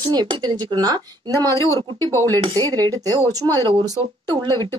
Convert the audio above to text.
எப்படி தெரிஞ்சுக்கணும்னா, இந்த மாதிரி ஒரு குட்டி பவுல் எடுத்து இதுல எடுத்து ஒரு சும்மா இதுல ஒரு சொட்டு உள்ள விட்டு.